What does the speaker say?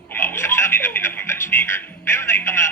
Kumausap sa akin na pinapunta ni Speaker, pero naipangako.